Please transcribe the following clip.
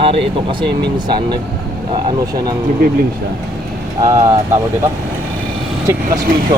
Ito kasi minsan nag ano siya ng Nagbi-blink siya. Tawag dito? Check transmission.